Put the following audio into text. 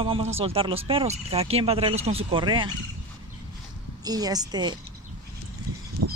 Vamos a soltar los perros, cada quien va a traerlos con su correa. Y.